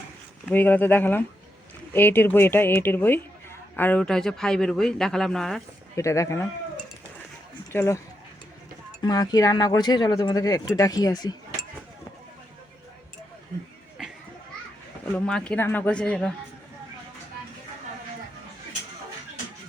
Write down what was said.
বইগুলো তো দেখালাম, এইটের বই, এটা এইটের বই, আর ওটা হচ্ছে ফাইভের বই, দেখালাম না আর, এটা দেখালাম। চলো মা কি রান্না করছে চলো তোমাদেরকে একটু দেখিয়ে আসি। চলো মা কি রান্না করছে চলো।